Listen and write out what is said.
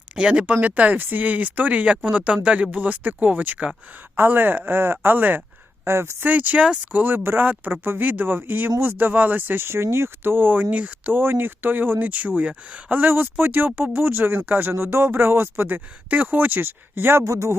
Я не пам'ятаю всієї історії, як воно там далі було, стиковочка. Але в цей час, коли брат проповідував, і йому здавалося, що ніхто, ніхто, ніхто його не чує. Але Господь його побуджував, він каже: "Ну добре, Господи, ти хочеш, я буду".